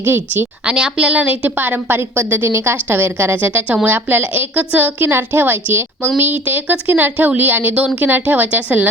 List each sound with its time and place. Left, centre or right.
0.0 s a woman's voice: right
0.6 s a woman's voice: centre